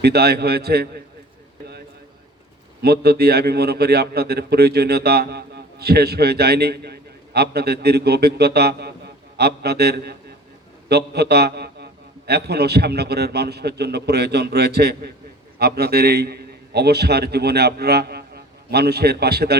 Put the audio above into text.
বিদায় হয়েছে। মধ্য দিয়ে আমি মনে করি আপনাদের প্রয়োজনীয়তা শেষ হয়ে যায়নি। আপনাদের দীর্ঘ অভিজ্ঞতা, আপনাদের দক্ষতা এখনো শ্যামনগরের মানুষের জন্য প্রয়োজন রয়েছে। আপনাদের এই অবসর জীবনে আপনারা মানুষের পাশে দাঁড়িয়ে।